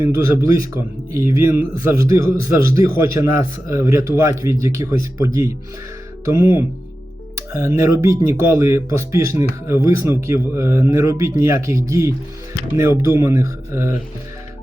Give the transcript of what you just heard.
Він дуже близько, і він завжди, завжди хоче нас врятувати від якихось подій. Тому не робіть ніколи поспішних висновків, не робіть ніяких дій необдуманих.